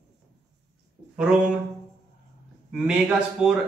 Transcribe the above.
From megaspore.